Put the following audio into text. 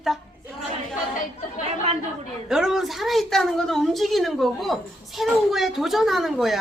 여러분, 살아있다는 것은 움직이는 거고 새로운 거에 도전하는 거야.